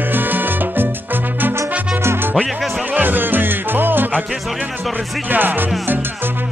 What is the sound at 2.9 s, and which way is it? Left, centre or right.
Music, right.